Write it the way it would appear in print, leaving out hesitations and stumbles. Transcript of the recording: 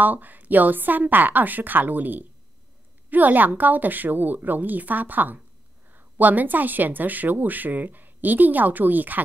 有320卡路里。热量高的食物容易发胖。我们在选择食物时，一定要注意看。